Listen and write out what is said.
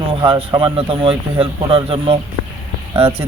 সামান্যতম একটু হেল্প করার জন্য।